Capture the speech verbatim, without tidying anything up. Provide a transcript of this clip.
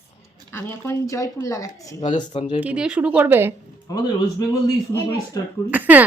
আমি এখন জয়পুর লাগাচ্ছি। রাজস্থান। কি দিয়ে শুরু করবে? আমাদের ওয়েস্ট বেঙ্গল দিয়ে শুরু করি, স্টার্ট করি।